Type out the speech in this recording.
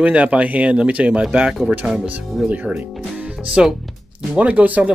Doing that by hand, let me tell you, my back over time was really hurting. So you want to go something